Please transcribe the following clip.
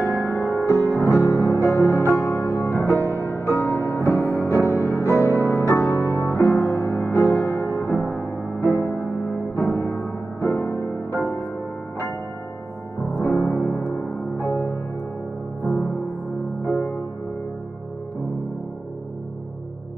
(no speech)